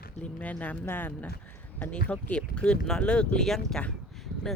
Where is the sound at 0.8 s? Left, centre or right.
Left.